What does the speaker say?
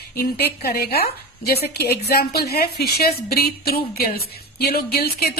Intake करेगा। जैसे कि एग्जाम्पल है fishes breathe through gills, ये लोग गिल्स के